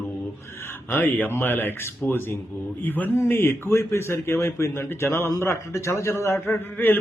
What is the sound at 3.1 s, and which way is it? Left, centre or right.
A man's voice, left.